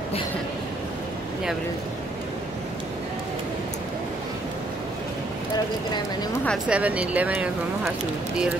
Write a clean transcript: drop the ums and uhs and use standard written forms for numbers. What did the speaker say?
Ya abrió. Pero ¿qué creen? Venimos al 7-Eleven y nos vamos a surtir.